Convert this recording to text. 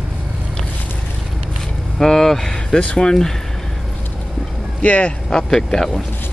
This one, yeah, I'll pick that one.